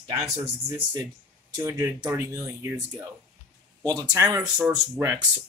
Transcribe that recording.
Dinosaurs existed 230 million years ago. While the Tyrannosaurus Rex